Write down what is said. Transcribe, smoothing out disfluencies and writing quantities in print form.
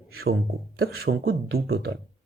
শঙ্কু। দেখো শঙ্কু দুটো তল।